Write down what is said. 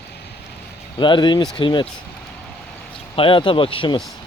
Verdiğimiz kıymet, hayata bakışımız.